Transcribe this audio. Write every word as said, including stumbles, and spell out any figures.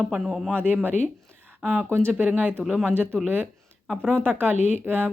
பண்ணுவோமோ அதே மாதிரி கொஞ்சம் பெருங்காயத்தூள், மஞ்சத்தூள், அப்புறம் தக்காளி.